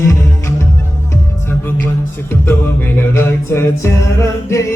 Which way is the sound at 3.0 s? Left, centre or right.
Left.